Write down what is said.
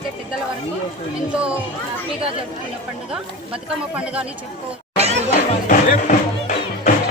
పెద్దల వరకు ఎంతో హ్యాపీగా జరుపుకునే పండుగ బతుకమ్మ పండుగ అని చెప్పుకోవచ్చు.